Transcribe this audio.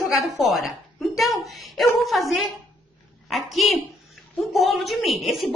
Jogado fora. Então, eu vou fazer aqui um bolo de milho. Esse